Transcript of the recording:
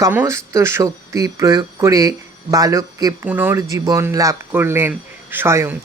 সমস্ত শক্তি প্রয়োগ করে বালককে পুনর্জীবন লাভ করলেন স্বয়ং।